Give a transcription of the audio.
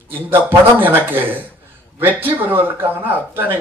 இந்த படம் எனக்கு வெற்றி பெறுவதற்கான அத்தனை.